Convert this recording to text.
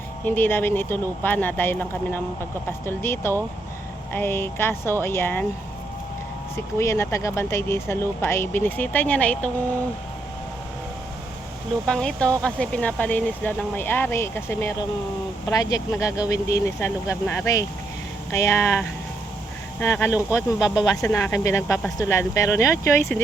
Hindi namin ito lupa, na dahil lang kami ng pagpapastol dito. Ay kaso, ayan, si kuya na tagabantay din sa lupa ay binisita niya na itong lupang ito kasi pinapalinis daw ng may-ari kasi merong project na gagawin din sa lugar na are. Kaya nakakalungkot, mababawasan ang aking pinagpapastulan. Pero no choice, hindi.